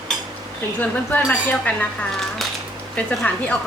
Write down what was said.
เชิญชวนเพื่อนๆมาเที่ยวกันนะคะ เป็นสถานที่ออก